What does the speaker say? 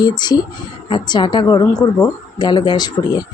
দিয়েছি আর চাটা গরম করব, গেল গ্যাস ফুরিয়ে।